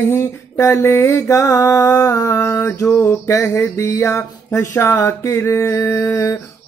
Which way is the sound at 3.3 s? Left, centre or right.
Left.